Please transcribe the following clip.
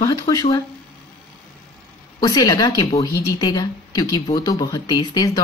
बहुत खुश हुआ। उसे लगा कि वो ही जीतेगा, क्योंकि वो तो बहुत तेज तेज।